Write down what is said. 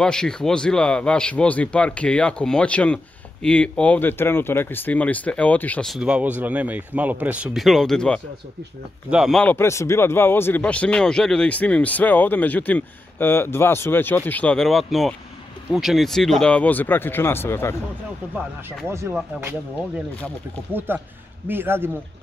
Vaših vozila, vaš vozni park je jako moćan i ovde trenutno, rekli ste, imali ste, evo otišla su dva vozila, nema ih, malo pre su bila ovde dva. Da, malo pre su bila dva vozila, baš sam imao želju da ih snimim sve ovde, međutim, dva su već otišla, verovatno učenici idu da voze praktičnu nastavu, je li tako? Imamo trenutno dva naša vozila, evo jedno ovde, jedno je tamo preko puta. Mi radimo